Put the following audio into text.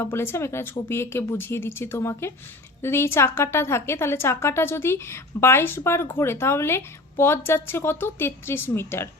বলেছে, আমি এখানে ছবি এঁকে বুঝিয়ে দিচ্ছি তোমাকে। যদি এই চাকাটা থাকে, তাহলে চাকাটা যদি 22 বার ঘোরে তাহলে পথ যাচ্ছে কত? 33 মিটার।